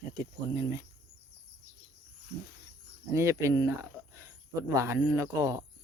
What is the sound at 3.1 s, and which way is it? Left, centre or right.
Speech, centre.